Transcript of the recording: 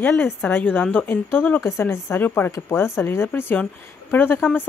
Ella le estará ayudando en todo lo que sea necesario para que pueda salir de prisión, pero déjame